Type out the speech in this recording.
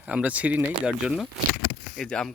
আমরা ছিঁড়ি নাই, যার জন্য এই যে আম।